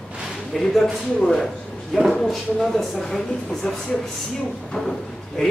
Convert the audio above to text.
Редактируя, я понял, что надо сохранить изо всех сил.